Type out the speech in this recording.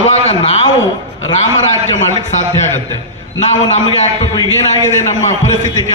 ಅವಾಗ ನಾವು ರಾಮರಾಜ್ಯ ಮಾಡ್ಲಿಕ್ಕೆ ಸಾಧ್ಯ ಆಗುತ್ತೆ. ನಾವು ನಮಗೆ ಹಾಕ್ಬೇಕು. ಈಗ ಏನಾಗಿದೆ ನಮ್ಮ ಪರಿಸ್ಥಿತಿ?